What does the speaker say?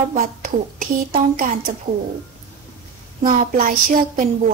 วัตถุที่ต้องการจะผูก งอปลายเชือกเป็นบวก